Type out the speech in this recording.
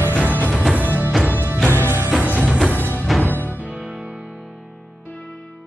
(no speech)